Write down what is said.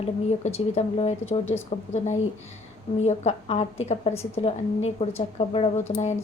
మీ యొక్క జీవితంలో అయితే చోటు చేసుకోబోతున్నాయి. మీ యొక్క ఆర్థిక పరిస్థితులు అన్నీ కూడా చక్కబడబోతున్నాయని.